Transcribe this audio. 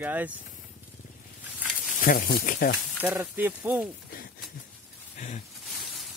Guys. Tertipu.